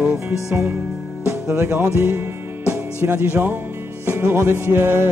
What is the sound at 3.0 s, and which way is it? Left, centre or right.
Speech, right.